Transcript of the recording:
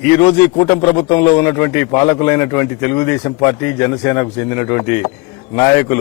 ఈ రోజు ఈ కూటమి ప్రభుత్వంలో ఉన్నటువంటి పాలకులైనటువంటి తెలుగుదేశం పార్టీ, జనసేనకు చెందినటువంటి నాయకులు.